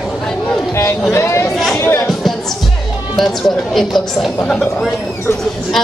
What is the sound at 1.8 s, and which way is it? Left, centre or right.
Music, left.